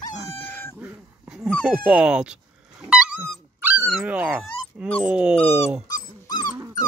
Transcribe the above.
Wat? Ja. Oh.